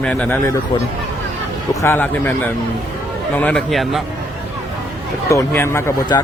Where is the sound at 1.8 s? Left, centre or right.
Centre.